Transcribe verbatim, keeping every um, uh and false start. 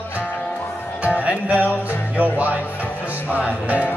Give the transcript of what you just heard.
And belt your wife for smiling.